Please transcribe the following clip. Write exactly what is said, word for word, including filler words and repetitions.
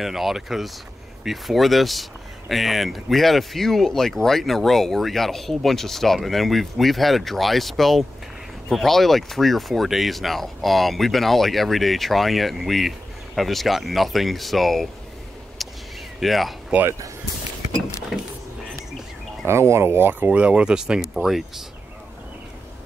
Randonauticas before this, and we had a few like right in a row where we got a whole bunch of stuff, and then we've we've had a dry spell for probably like three or four days now. Um, we've been out like every day trying it, and we have just got nothing. So yeah, but I don't want to walk over that. What if this thing breaks?